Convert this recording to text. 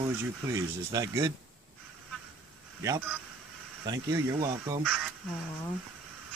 As you please. Is that good? Yep. Thank you. You're welcome. Aw.